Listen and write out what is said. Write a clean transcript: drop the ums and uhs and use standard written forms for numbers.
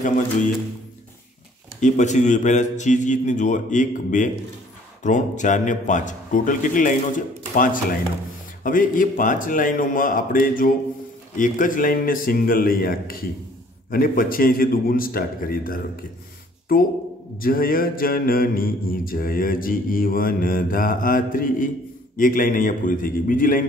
જોઈએ એ પછી જોઈએ. પહેલાં ચીજ ગીતને જુઓ, 1, 2, 3, 4 ને 5. ટોટલ કેટલી લાઈનો છે? 5 લાઈનો. હવે એ 5 લાઈનોમાં આપણે જો એક જ લાઈનને સિંગલ લઈએ આખી અને પછી અહીંથી દુગુણ સ્ટાર્ટ કરીએ ધારો કે, તો જય જનની જય જીવન ધાત્રી, એક લાઈન અહીંયા પૂરી થઈ ગઈ. બીજી લાઈન.